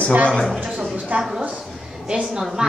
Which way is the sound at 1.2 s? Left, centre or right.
Centre.